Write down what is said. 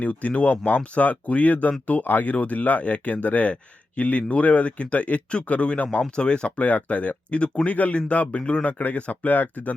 ನೀವು ತಿನ್ನುವ ಮಾಂಸ ಕುರಿಯದಂತೂ ಆಗಿರೋದಿಲ್ಲ, ಯಾಕೆಂದರೆ ಇಲ್ಲಿ 150ಕ್ಕಿಂತ ಹೆಚ್ಚು ಕರುವಿನ ಮಾಂಸವೇ ಸಪ್ಲೈ ಆಗ್ತಾ ಇದೆ. ಇದು ಕುಣಿಗಲ್ಲಿಂದ ಬೆಂಗಳೂರಿನ ಕಡೆಗೆ ಸಪ್ಲೈ ಆಗ್ತಿದ್ದಂಥ.